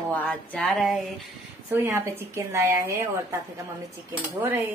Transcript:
वो आज जा रहा है। सो यहाँ पे चिकन लाया है और ताफे का मम्मी चिकन धो रहे।